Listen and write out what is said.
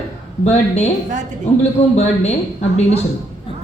Birthday, உங்களுக்கும் birthday அப்படின்னு சொல்லு.